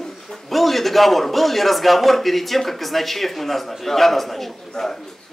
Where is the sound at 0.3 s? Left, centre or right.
Centre.